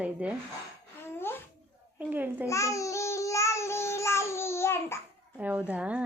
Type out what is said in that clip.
ಇದ್ದೆ? ಹೆಂಗೆ ಹೇಳ್ತಾ ಇದ್ದೆ? ಹೌದಾ?